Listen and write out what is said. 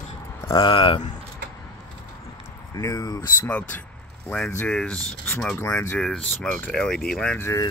New smoked lenses, smoked LED lenses.